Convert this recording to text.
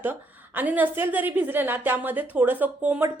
आणि नसेल जरी भिजले ना, त्यामध्ये थोडंसं कोमट.